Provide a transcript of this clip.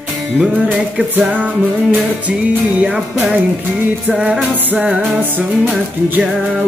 Mereka tak mengerti apa yang kita rasa. Semakin jauh.